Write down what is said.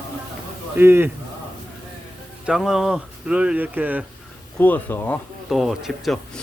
이 장어를 이렇게 구워서 또 직접.